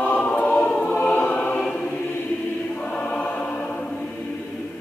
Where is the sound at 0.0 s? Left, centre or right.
Left.